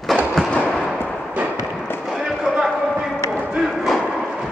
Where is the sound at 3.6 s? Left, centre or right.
Centre.